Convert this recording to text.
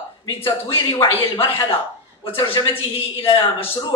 من تطوير وعي المرحلة وترجمته إلى مشروع.